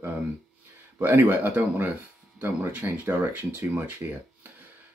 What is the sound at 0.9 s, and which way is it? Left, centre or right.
Speech, right.